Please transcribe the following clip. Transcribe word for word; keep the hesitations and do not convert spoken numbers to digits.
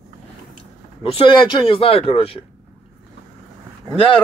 Ну все, я ничего не знаю, короче. У меня.